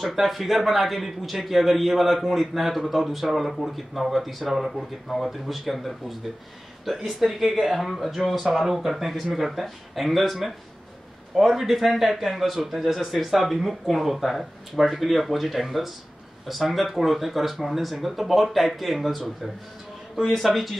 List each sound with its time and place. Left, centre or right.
0.0 s speech: centre
11.3 s a man's voice: centre